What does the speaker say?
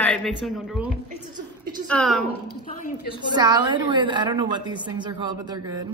It makes me uncomfortable. It's just salad with, I don't know what these things are called, but they're good.